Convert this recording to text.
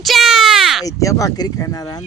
त्या भाकरी खाणार.